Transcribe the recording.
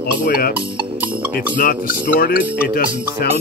All the way up. It's not distorted. It doesn't sound